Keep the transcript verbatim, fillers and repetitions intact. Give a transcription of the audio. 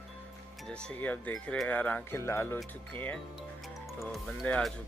जैसे कि आप देख रहे हो यार, आंखें लाल हो चुकी हैं। तो बंदे आ चुके।